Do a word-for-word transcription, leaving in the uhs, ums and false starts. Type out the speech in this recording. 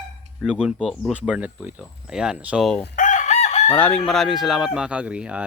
Lugon po, Bruce Barnett po ito. Ayan. So, maraming maraming salamat mga kaagri.